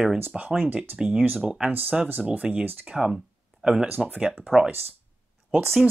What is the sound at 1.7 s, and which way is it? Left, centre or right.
Speech, right.